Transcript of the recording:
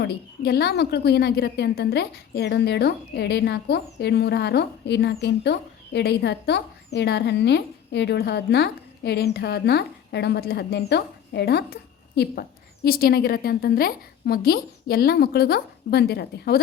ನೋಡಿ, ಎಲ್ಲ ಮಕ್ಳಿಗೂ ಏನಾಗಿರುತ್ತೆ ಅಂತಂದರೆ 2 1 2, 2 2 4, 2 3 6, 2 4 8, 2 5 10, 2 6 12, 2 7 14, 2 8 16, 2 9 18, 2 10 20. ಇಷ್ಟು ಏನಾಗಿರುತ್ತೆ ಅಂತಂದರೆ ಮೊಗ್ಗಿ ಎಲ್ಲ ಮಕ್ಳಿಗೂ ಬಂದಿರತ್ತೆ, ಹೌದಾ?